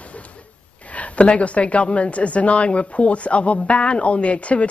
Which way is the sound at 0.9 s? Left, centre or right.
Left.